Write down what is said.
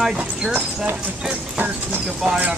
United Church. That's the fifth church we go by on.